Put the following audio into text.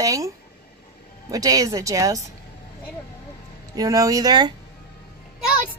Thing? What day is it, Jazz? I don't know. You don't know either? No, it's